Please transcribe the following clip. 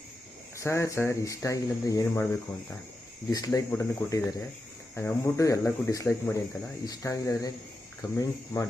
Sir, ಇಷ್ಟ ಆಗಿಲ್ಲ ಅಂದರೆ ಏನು ಮಾಡಬೇಕು ಅಂತ ಡಿಸ್ಲೈಕ್ ಬಟನ್ ಕೊಟ್ಟಿದ್ದಾರೆ. ಹಾಗೆ ಅಂದ್ಬಿಟ್ಟು ಎಲ್ಲಕ್ಕೂ ಡಿಸ್ಲೈಕ್ ಮಾಡಿ ಅಂತಲ್ಲ. ಇಷ್ಟ ಆಗಿಲ್ಲ ಅಂದರೆ ಕಮೆಂಟ್ ಮಾಡಿ.